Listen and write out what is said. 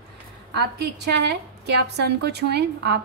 आपकी इच्छा है कि आप सन को छुएं, आप।